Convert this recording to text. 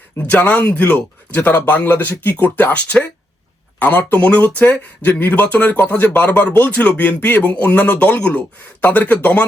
জানান দিল যে তারা বাংলাদেশে কি করতে আসছে। আমার তো মনে হচ্ছে যে নির্বাচনের কথা যে বারবার বলছিল বিএনপি এবং অন্যান্য দলগুলো, তাদেরকে দমান।